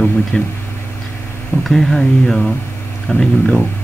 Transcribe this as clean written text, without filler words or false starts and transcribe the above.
មួយទៀត។ OK ហើយអានេះខ្ញុំដូរ។